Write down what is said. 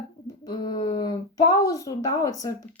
Паузу, да, оце.